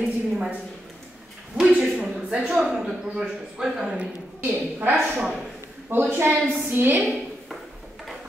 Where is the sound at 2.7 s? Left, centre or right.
Centre.